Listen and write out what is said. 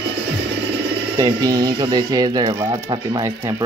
Tempinho que eu deixei reservado pra ter mais tempo.